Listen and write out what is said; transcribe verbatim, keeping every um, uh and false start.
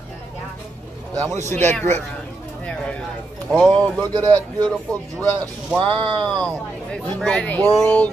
I want to see that dress. There we go. Oh, look at that beautiful dress. Wow. It's In the pretty. world.